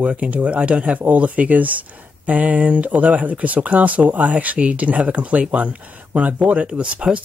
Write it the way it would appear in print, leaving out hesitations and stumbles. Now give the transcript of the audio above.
Work into it. I don't have all the figures, and although I have the Crystal Castle, I actually didn't have a complete one. When I bought it, it was supposed